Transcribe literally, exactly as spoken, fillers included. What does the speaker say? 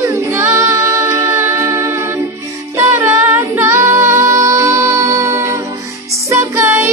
Tara na, sakay.